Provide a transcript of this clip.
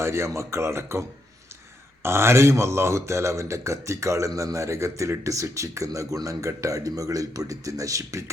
ഭാര്യ മക്കളടക്കം ആരെയും അള്ളാഹു തആല അവന്റെ കത്തിക്കാളുന്ന നരകത്തിലിട്ട് ശിക്ഷിക്കുന്ന ഗുണം കെട്ട അടിമകളിൽപ്പെടുത്തി നശിപ്പിക്കുക.